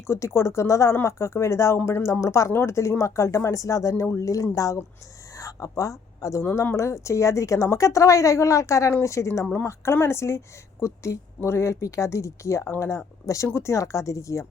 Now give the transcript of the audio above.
കുത്തി കൊടുക്കുന്നതാണ് മക്കൾക്ക് വലുതാകുമ്പോഴും നമ്മൾ പറഞ്ഞു കൊടുത്തില്ലെങ്കിൽ മക്കളുടെ മനസ്സിൽ അത് തന്നെ ഉള്ളിലുണ്ടാകും. അപ്പോൾ അതൊന്നും നമ്മൾ ചെയ്യാതിരിക്കുക. നമുക്ക് എത്ര വൈരാഗ്യമുള്ള ആൾക്കാരാണെങ്കിലും ശരി, നമ്മൾ മക്കളെ മനസ്സിൽ കുത്തി മുറിവേൽപ്പിക്കാതിരിക്കുക, അങ്ങനെ വിഷം കുത്തി നടക്കാതിരിക്കുക.